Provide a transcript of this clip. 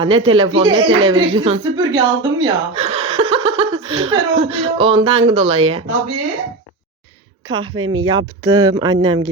Ne telefon Bir de ne televizyon. Elektriksiz süpürge aldım ya. Süper oldu ya. Ondan dolayı. Tabii. Kahvemi yaptım. Annem.